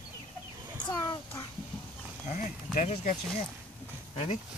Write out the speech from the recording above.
All right, Dada's got you here. Ready?